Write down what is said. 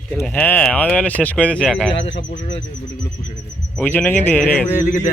হ্যাঁ, আমাদের বেলা শেষ করে দিয়েছে একা। হাতে সব বসে রয়েছে, গুটিগুলো পুষে রেখেছে। ওই জন্য কিন্তু হেরে গেছে। এদিকে।